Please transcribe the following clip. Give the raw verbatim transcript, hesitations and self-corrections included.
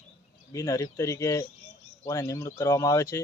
બિનહરીફ તરીકે કોને નિમણૂક કરવામાં આવે છે.